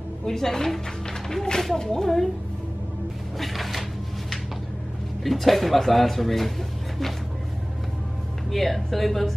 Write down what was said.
What'd you say? You gonna pick up one. Are you taking my signs from me? Yeah, so we both.